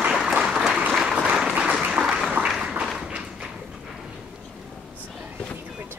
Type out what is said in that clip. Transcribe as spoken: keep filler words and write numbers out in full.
So if you could